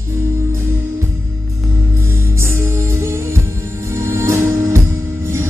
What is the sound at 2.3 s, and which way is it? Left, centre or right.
Music, right.